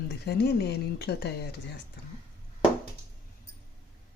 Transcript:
అందుకని నేను ఇంట్లో తయారు చేస్తాను.